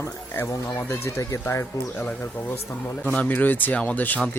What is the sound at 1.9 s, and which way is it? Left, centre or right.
Speech, left.